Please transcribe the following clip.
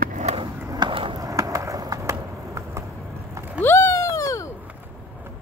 Woo!